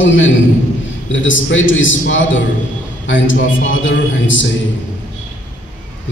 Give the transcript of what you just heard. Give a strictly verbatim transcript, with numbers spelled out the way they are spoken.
Men, let us pray to his Father and to our Father and say,